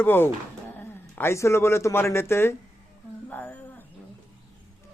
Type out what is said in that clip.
বউ আইছিল বলে তোমার নেতে।